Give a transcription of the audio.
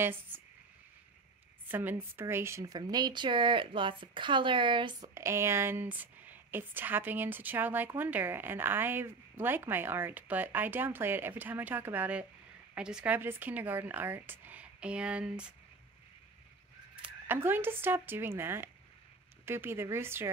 Some inspiration from nature, lots of colors, and it's tapping into childlike wonder. And I like my art, but I downplay it every time I talk about it. I describe it as kindergarten art, and I'm going to stop doing that. Boopie the Rooster